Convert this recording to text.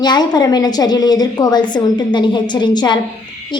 న్యాయపరమైన చర్యలు ఎదుర్కోవాల్సి ఉంటుందని హెచ్చరించారు. ఈ